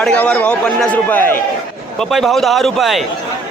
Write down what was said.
गवार भाव 50 रुपये. पपई भाव 10 रुपये.